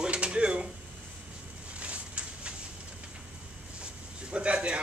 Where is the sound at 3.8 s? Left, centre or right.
Centre.